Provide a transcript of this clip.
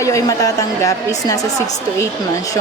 Kayo ay matatanggap is nasa 6 to 8 months.